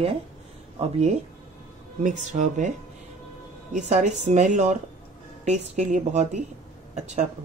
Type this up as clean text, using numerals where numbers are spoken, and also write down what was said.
है। अब ये मिक्स्ड हर्ब है, ये सारे स्मेल और टेस्ट के लिए बहुत ही अच्छा।